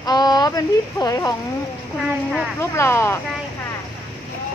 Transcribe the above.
อ๋อ เป็นพี่เขยของคุณลุงรูปหล่อ ใช่ค่ะ